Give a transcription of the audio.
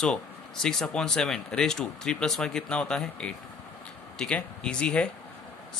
So 6 upon 7 raise to 3 plus 5 कितना होता है? 8। ठीक है, इजी है।